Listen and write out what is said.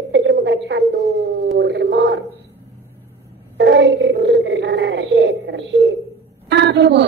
Tacemga çand û rimot. Rayê ki buzut tirkana shit, shit.